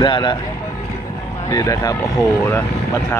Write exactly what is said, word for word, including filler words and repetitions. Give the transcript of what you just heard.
ได้ละ นี่นะครับโอ้โหนะประชา